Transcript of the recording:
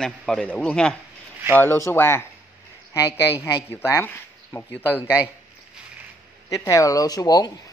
Em bao đầy đủ luôn ha. Rồi lô số 3, hai cây 2,8 triệu, 1,4 triệu một cây. Tiếp theo là lô số 4.